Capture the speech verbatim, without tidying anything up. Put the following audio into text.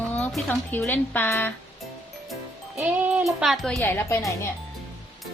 พี่ทองทิวเล่นปลา เอ๊ะแล้วปลาตัวใหญ่เราไปไหนเนี่ย